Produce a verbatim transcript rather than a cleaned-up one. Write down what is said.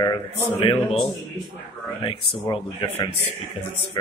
That's available. It makes a world of difference because it's very